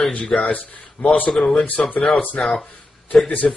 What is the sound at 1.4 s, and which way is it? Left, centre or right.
Speech, left.